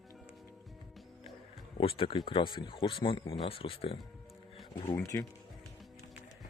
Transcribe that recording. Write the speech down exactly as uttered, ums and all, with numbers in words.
Ось такий красень Хорсман у нас росте в ґрунті.